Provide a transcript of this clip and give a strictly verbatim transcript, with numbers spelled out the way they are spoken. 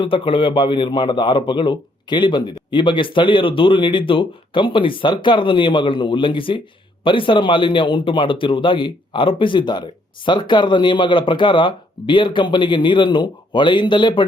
ಕೊಳವೆ ಬಾವಿ ನಿರ್ಮಾಣದ ಆರೋಪಗಳು ಕೇಳಿಬಂದಿದೆ. ಈ ಬಗ್ಗೆ ಸ್ಥಳೀಯರು ದೂರು ನೀಡಿದ್ದು, ಕಂಪನಿ ಸರ್ಕಾರದ ನಿಯಮಗಳನ್ನು ಉಲ್ಲಂಘಿಸಿ ಪರಿಸರ ಮಾಲಿನ್ಯ ಉಂಟು ಮಾಡುತ್ತಿರುವುದಾಗಿ ಆರೋಪಿಸಿದ್ದಾರೆ. ಸರ್ಕಾರದ ನಿಯಮಗಳ ಪ್ರಕಾರ ಬಿಯರ್ ಕಂಪನಿಗೆ ನೀರನ್ನು ಹೊಳೆಯಿಂದಲೇ.